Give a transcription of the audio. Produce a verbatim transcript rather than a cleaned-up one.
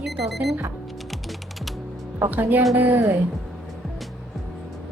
ยืดตัวขึ้นค่ะ ออกครั้งเดียวเลย